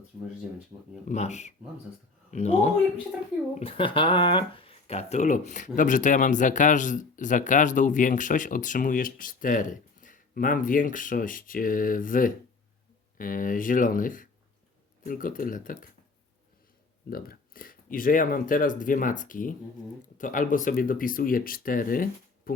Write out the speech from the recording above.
Otrzymujesz 9. Nie, Masz. Mam zostaw. No. O, jak mi się trafiło. Haha, Cthulhu. Dobrze, to ja mam za każdą większość otrzymujesz 4. Mam większość w zielonych. Tylko tyle, tak? Dobra. I że ja mam teraz dwie macki, to albo sobie dopisuję 4.